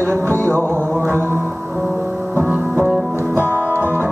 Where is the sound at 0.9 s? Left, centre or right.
Right.